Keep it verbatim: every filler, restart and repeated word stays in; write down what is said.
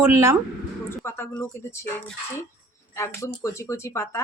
বললাম। কচু পাতাগুলো কিন্তু ছিঁড়ে নিচ্ছি, একদম কচি কচি পাতা।